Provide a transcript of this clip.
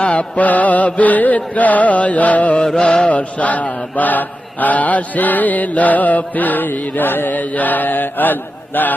পবিত্র সাবান আসিল ফিরে। আল্লাহ।